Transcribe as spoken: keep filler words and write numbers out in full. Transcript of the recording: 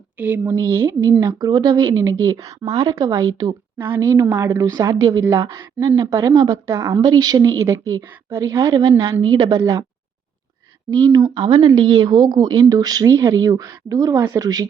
ಹೇ ಮುನಿಯೇ, ನಿನ್ನ ಕ್ರೋಧವೇ ನಿನಗೆ ಮಾರಕವಾಯಿತು. ನಾನೇನು ಮಾಡಲು ಸಾಧ್ಯವಿಲ್ಲ. ನನ್ನ ಪರಮಭಕ್ತ ಅಂಬರೀಷನೇ ಇದಕ್ಕೆ ಪರಿಹಾರವನ್ನು ನೀಡಬಲ್ಲ. ನೀನು ಅವನಲ್ಲಿಯೇ ಹೋಗು ಎಂದು ಶ್ರೀಹರಿಯು ದೂರ್ವಾಸ ಋಷಿ.